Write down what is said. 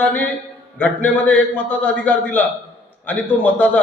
घटनेमध्ये एक मताचा अधिकार दिला आणि तो मताचा.